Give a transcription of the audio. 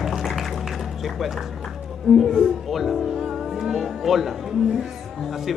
Sí puedes. Hola. Hola. Así.